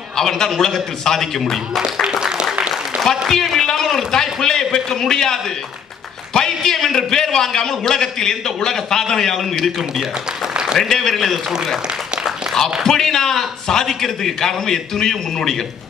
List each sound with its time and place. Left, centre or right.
0.1 s a man's voice: centre
2.0 s a sound: centre
3.3 s a man's voice: centre
10.8 s a man's voice: centre
12.8 s a man's voice: centre